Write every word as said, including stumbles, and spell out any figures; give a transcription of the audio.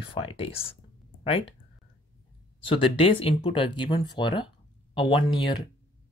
Five days, right? So the days input are given for a, a one year.